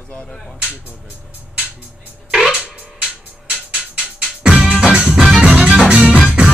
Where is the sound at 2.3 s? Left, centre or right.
Centre.